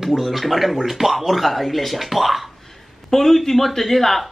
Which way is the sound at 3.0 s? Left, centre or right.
Centre.